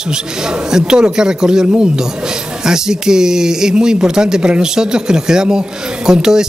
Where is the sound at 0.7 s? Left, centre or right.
Centre.